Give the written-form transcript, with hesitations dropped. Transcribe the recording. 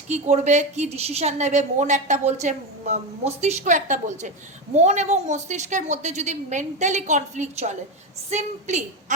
কি করবে, কি ডিসিশন নেবে, মন একটা বলছে, মস্তিষ্ক একটা বলছে। মন এবং মস্তিষ্কের মধ্যে যদি মেন্টালি কনফ্লিক্ট চলে, সিম্পলি।